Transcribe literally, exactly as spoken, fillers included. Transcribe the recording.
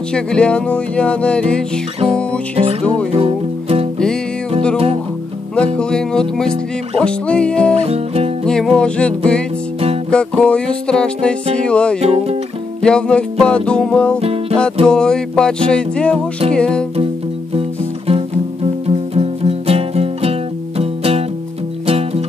Гляну я на речку чистую, и вдруг нахлынут мысли пошлые. Не может быть, какою страшной силою я вновь подумал о той падшей девушке.